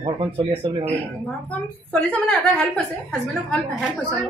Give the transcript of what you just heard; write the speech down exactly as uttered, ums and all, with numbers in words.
ঘৰখন চলি আছে বুলি ভাবে নেকি? ঘৰখন চলিছে মানে এটা হেল্প হৈছে, হাজবেণ্ডক ভাল হেল্প হৈছে অলপ।